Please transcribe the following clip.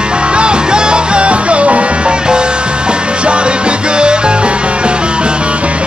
Go, go, go, go. Johnny, be good.